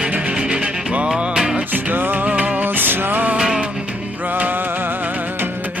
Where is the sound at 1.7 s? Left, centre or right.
Right.